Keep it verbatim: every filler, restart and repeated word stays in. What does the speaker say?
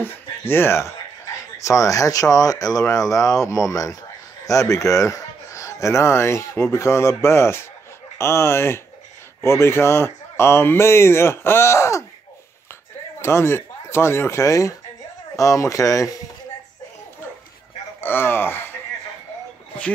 Yeah. Sonic the Hedgehog and Lorena Lau moment. That'd be good. And I will become the best. I will become amazing. Ah! Donnie, Donnie, okay? I'm okay. Ah. Uh.